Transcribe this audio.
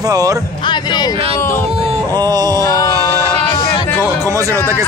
Favor. Andrés López. Oh, ¿cómo se nota que